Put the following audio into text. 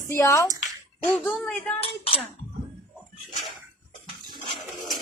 Ya. Bulduğunla idare edeceksin.